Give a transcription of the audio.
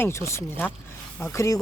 좋습니다. 그리고.